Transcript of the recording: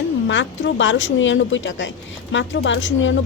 মাত্র 1299 টাকায়, মাত্র 1299।